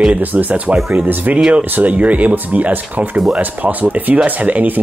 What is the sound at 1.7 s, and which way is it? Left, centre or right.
Speech, right.